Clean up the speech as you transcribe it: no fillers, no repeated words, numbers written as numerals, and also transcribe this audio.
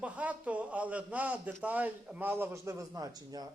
Багато, але одна деталь мала важливе значення.